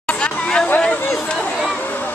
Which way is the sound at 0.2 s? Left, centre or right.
Centre.